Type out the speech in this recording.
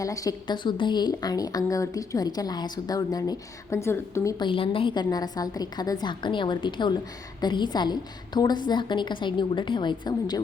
त्याला शेकतासुद्धा येईल आणि अंगावरती ज्वारीच्या लाह्यासुद्धा उडणार नाही. पण जर तुम्ही पहिल्यांदा हे करणार असाल तर एखादं झाकण यावरती ठेवलं तरीही चालेल. थोडंसं झाकण एका साईडने उघडं ठेवायचं म्हणजे.